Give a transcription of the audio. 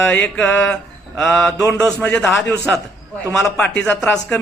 एक 2 डोस म्हणजे 10 दिवसात तुम्हाला पाठीचा त्रास कमी.